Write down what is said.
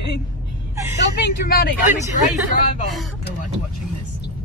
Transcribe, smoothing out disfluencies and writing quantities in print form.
Stop being dramatic. I'm a great driver. I like watching this.